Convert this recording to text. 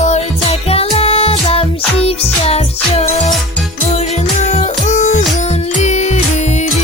Portakal adam şip şap şop, burnu uzun lü lü.